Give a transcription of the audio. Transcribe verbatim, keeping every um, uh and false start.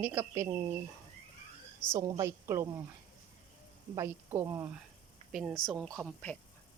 นี่ก็เป็น ทรงใบกลม ใบกลมเป็นทรงคอมแพค